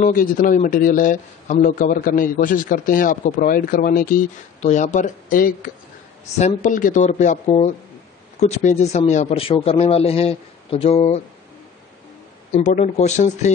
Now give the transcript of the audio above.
के जितना भी मटेरियल है हम लोग कवर करने की कोशिश करते हैं आपको प्रोवाइड करवाने की। तो यहाँ पर एक सैंपल के तौर पे आपको कुछ पेजेस हम यहाँ पर शो करने वाले हैं। तो जो इम्पोर्टेंट क्वेश्चंस थे।